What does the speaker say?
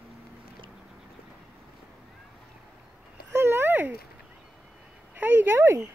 Hello. How are you going?